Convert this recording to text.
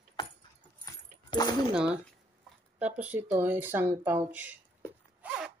Pwede na. Tapos ito, isang pouch.